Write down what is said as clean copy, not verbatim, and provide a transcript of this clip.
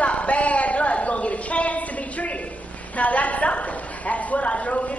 Got bad blood, you're going to get a chance to be treated. Now that's something. That's what I drove you.